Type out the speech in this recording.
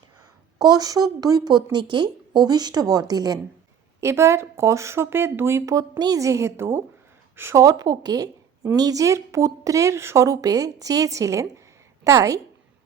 কশ্যপ দুই পত্নীকেই অভীষ্ট বর দিলেন। এবার কশ্যপের দুই পত্নী যেহেতু সর্পকে নিজের পুত্রের স্বরূপে চেয়েছিলেন, তাই